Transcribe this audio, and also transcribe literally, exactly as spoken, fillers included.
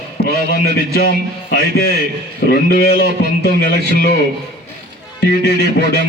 ప్రాధాన్యత ఇచ్చాం. అయితే రెండు వేల పంతొమ్మిది ఎలక్షన్లో టీటీడీ బోర్డు.